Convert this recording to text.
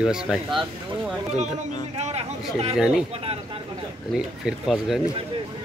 दिवस भाइ। यसरी जाने अनि फेरि पज गर्ने।